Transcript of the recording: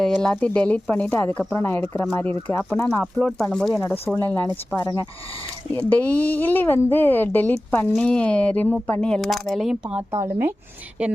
எல்லாத்தையும் டெலீட் பண்ணிவிட்டு அதுக்கப்புறம் நான் எடுக்கிற மாதிரி இருக்குது. அப்போனா நான் அப்லோட் பண்ணும்போது என்னோடய சூழ்நிலை நினச்சி பாருங்கள். டெய்லி வந்து டெலீட் பண்ணி ரிமூவ் பண்ணி எல்லா வேலையும் பார்த்தாலுமே.